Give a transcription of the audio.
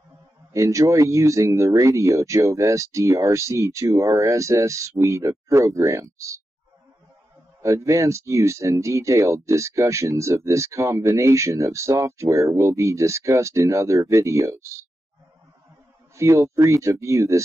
Enjoy using the RadioJOVE SDRC2 RSS suite of programs. Advanced use and detailed discussions of this combination of software will be discussed in other videos. Feel free to view this